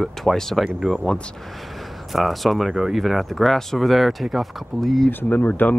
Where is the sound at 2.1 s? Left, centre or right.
Centre.